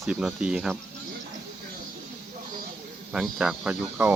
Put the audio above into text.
10 นาทีครับ หลังจากพายุเข้า